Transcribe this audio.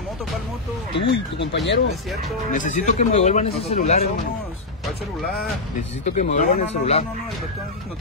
Moto, ¿cuál moto? Tú y tu compañero. Es cierto. Necesito que me devuelvan ese celular, hermano. ¿Cuál celular? Necesito que me devuelvan el celular. No.